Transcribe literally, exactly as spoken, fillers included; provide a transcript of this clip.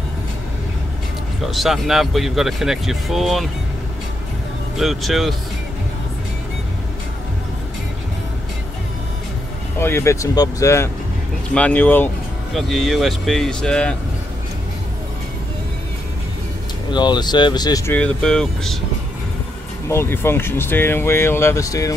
It's got sat nav, but you've got to connect your phone, Bluetooth, all your bits and bobs there. It's manual. Got your U S Bs there, with all the service history of the books, multifunction steering wheel, leather steering